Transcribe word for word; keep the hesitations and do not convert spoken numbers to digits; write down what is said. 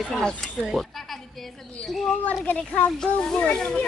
গোবর করে খা গোবর।